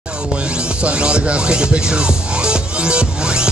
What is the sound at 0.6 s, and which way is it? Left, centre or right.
Music, right.